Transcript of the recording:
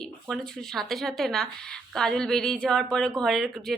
কোনো সাথে সাথে না, কাজল বেরিয়ে যাওয়ার পরে ঘরের যে।